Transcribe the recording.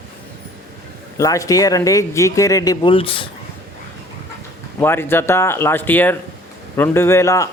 Last year అండి, GK Reddy bulls వారి జత లాస్ట్ ఇయర్ 2000.